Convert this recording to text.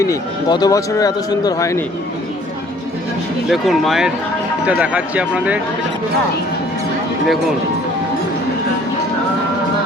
গত বছরও এত সুন্দর হয়নি। দেখুন মায়ের এটা দেখাচ্ছি আপনাদের, দেখুন।